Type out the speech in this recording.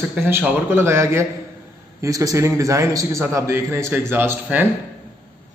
सकते हैं शावर को लगाया गया है। ये इसका सीलिंग डिज़ाइन, उसी के साथ आप देख रहे हैं इसका एग्जॉस्ट फैन।